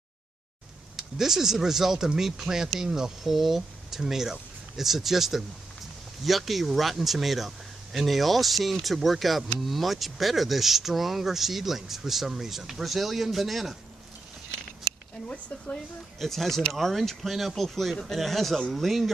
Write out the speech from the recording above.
This is the result of me planting the whole tomato. It's just a yucky, rotten tomato. And they all seem to work out much better. They're stronger seedlings for some reason. Brazilian banana. And what's the flavor? It has an orange pineapple flavor. And it has a lingering